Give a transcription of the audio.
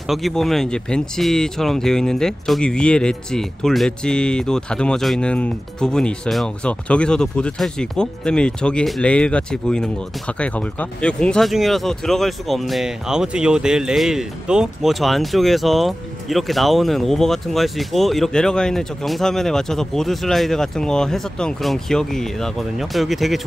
여기 보면 이제 벤치처럼 되어 있는데 저기 위에 ledge, 돌 ledge도 다듬어져 있는 부분이 있어요. 그래서 저기서도 보드 탈 수 있고, 그다음에 저기 레일 같이 보이는 거 좀 가까이 가볼까? 여기 공사 중이라서 들어갈 수가 없네. 아무튼 요 레일도 뭐 저 안쪽에서 이렇게 나오는 오버 같은 거 할 수 있고, 이렇게 내려가 있는 저 경사면에 맞춰서 보드 슬라이드 같은 거 했었던 그런 기억이 나거든요. 여기 되게